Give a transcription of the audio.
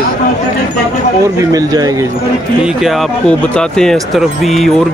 और भी मिल जाएंगे जी। ठीक है, आपको बताते हैं इस तरफ भी और।